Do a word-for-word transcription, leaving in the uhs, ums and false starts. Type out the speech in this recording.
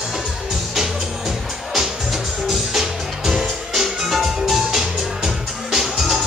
(no speech)